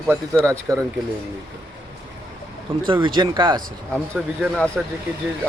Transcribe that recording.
पातीचं राजकारण केलं यांनी इथं. तुमचं विजन काय असेल? आमचं विजन असंच आहे की जे.